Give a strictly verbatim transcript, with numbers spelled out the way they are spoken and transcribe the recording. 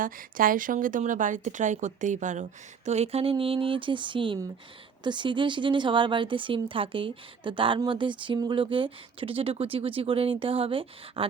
চায়ের সঙ্গে তোমরা বাড়িতে ট্রাই করতেই পারো। তো এখানে নিয়ে নিয়েছি শিম। তো শীতের সিজনে সবার বাড়িতে শিম থাকেই, তো তার মধ্যে শিমগুলোকে ছোটো ছোটো কুচি কুচি করে নিতে হবে। আর।